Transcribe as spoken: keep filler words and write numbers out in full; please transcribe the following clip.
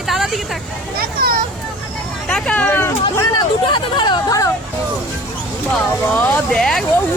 দাদা দিকে তাকা, টাকা ধরো না, দুটো হাতে ধরো, ধরো। বাবা দেখ ও।